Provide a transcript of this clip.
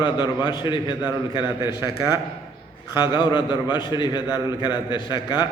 দরবার শরীফে দারুল কেরাতের শাখা, খাগাউড়া দরবার শরীফে দারুল কেরাতের শাখা।